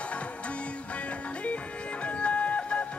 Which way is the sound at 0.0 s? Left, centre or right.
Left.